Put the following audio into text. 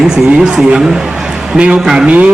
สีเสียง ในโอกาสนี้